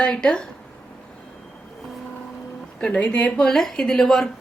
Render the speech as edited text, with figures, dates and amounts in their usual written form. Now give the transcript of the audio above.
ആയിട്ട് കണ്ടോ, ഇതേപോലെ ഇതിൽ വർക്ക്.